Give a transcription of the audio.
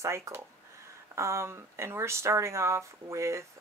Cycle. And we're starting off with